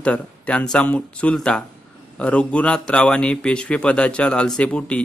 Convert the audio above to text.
त्यांचा चुलता रघुनाथरावाने पेशवेपदाच्या लालसेपोटी.